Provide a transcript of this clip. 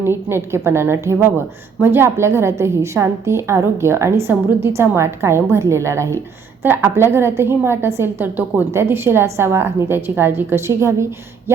नीटनेटकेपणानं ठेवावं, म्हणजे आपल्या घरातही शांती, आरोग्य आणि समृद्धीचा माठ कायम भरलेला राहील. तर आपल्या घरातही माठ असेल तर तो कोणत्या दिशेला असावा आणि त्याची काळजी कशी घ्यावी?